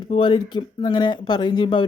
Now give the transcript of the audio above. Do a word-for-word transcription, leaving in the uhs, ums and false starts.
പോലെ ഇരിക്കും എന്നങ്ങനെ പറയും ചെയ്യുമ്പോൾ.